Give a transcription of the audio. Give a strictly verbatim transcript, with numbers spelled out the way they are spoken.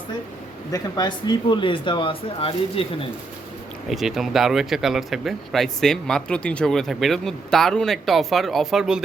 আছে। দেখেন, পায়ে স্লিপও লেস দেওয়া আছে। আর এই যে এখানে এই যে এটার মধ্যে আরও একটা কালার থাকবে, প্রাইস সেম, মাত্র তিনশো করে থাকবে। এটা কিন্তু দারুণ একটা অফার, অফার বলতে।